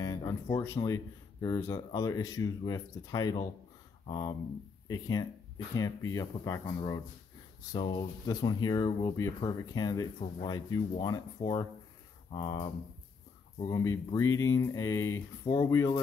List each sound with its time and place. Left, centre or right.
0.0 s speech: centre